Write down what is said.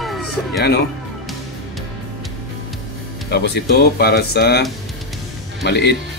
Yan, oh. Tapos ito para sa maliit.